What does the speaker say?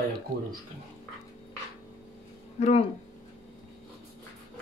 Я курюшка. Ром.